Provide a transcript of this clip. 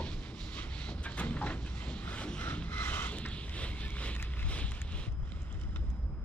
(no speech)